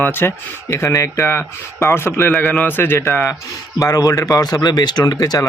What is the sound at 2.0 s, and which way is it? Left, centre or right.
A man's voice, left.